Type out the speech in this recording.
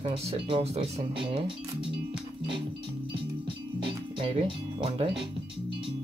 Gonna sit Blastoise in here. Maybe, one day.